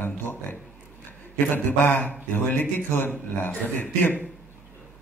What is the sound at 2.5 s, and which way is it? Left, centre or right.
Speech, left.